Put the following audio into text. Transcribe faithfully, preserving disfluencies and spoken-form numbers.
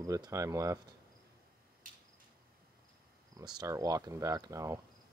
Bit of time left. I'm gonna start walking back now.